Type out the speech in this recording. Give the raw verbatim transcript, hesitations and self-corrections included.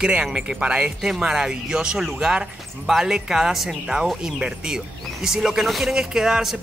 Créanme que para este maravilloso lugar vale cada centavo invertido. Y si lo que no quieren es quedarse